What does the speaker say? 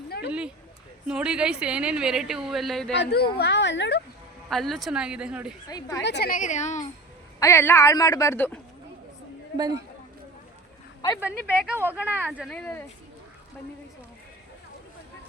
ಇಲ್ಲಿ ನೋಡಿ ಗೈಸ್, ಏನೇನು ವೆರೈಟಿ ಹೂವೆಲ್ಲ ಇದೆ ಅಂತ. ಅದು ವಾವ್, ಅಲ್ಲಿ ನೋಡು. ಅಲ್ಲೂ ಚೆನ್ನಾಗಿದೆ ನೋಡಿ. ತುಂಬಾ ಚೆನ್ನಾಗಿದೆ. ಅಯ್ಯ, ಎಲ್ಲ ಹಾಳು ಮಾಡಬಾರ್ದು. ಬನ್ನಿ. ಅಯ್ಯ, ಬನ್ನಿ, ಬೇಗ ಹೋಗೋಣ, ಜನ ಇದ್ದಾರೆ. ಬನ್ನಿ ಗೈಸ್, ಹೋಗೋಣ.